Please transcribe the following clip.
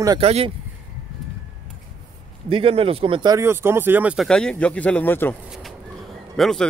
Una calle. Díganme en los comentarios cómo se llama esta calle. Yo aquí se los muestro. Vean ustedes.